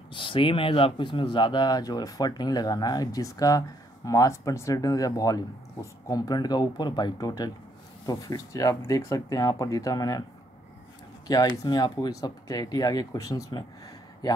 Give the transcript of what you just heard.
Same as आपको इसमें ज़्यादा जो एफर्ट नहीं लगाना है, जिसका मास परसेंटेज या वॉल्यूम उस कंपोनेंट का ऊपर बाई टोटल। तो फिर से आप देख सकते हैं यहाँ पर जीता मैंने क्या इसमें आपको सब क्लैरिटी आ गई क्वेश्चंस में। यहाँ।